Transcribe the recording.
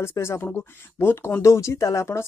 Space ଆପଣଙ୍କୁ ବହୁତ କନ୍ଦଉଛି, ତାହେଲେ ଆପଣ।